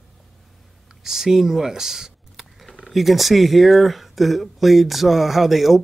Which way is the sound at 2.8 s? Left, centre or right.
Centre.